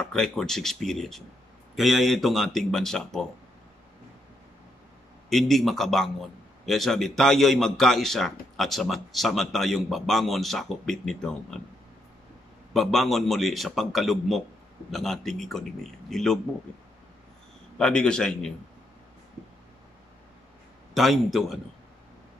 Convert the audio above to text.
Records experience. Kaya itong ating bansa po, hindi makabangon. Kaya sabi, tayo'y magkaisa at sama-sama tayong babangon sa kupit nitong ano, babangon muli sa pagkalugmok ng ating ekonomiya. Nilugmok. Sabi ko sa inyo, time to ano,